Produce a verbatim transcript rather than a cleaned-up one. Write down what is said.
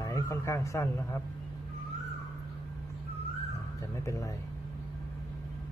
ายค่อนข้างสั้นนะครับ แต่ไม่เป็นไร